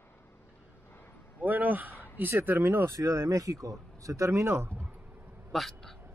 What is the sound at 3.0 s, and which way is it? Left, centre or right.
Speech, right.